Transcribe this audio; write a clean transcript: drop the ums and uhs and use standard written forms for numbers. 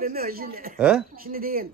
Şimdi. He? Şimdi değil.